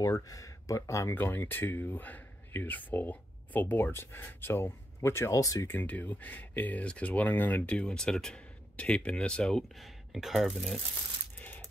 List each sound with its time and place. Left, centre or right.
0.0 s speech: left
1.1 s speech: left
5.7 s speech: left; by 10.8 s centre